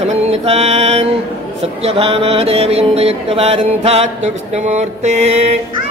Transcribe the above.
సమన్వితాన్ సత్యభామాదేవీంద్రయుక్తవారంధాత్తు విష్ణుమూర్తే.